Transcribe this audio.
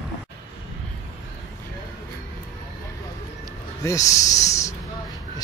This is